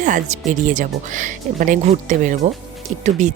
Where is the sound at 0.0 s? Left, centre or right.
Right.